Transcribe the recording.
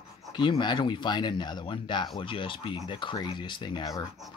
Can you imagine we find another one? That would just be the craziest thing ever.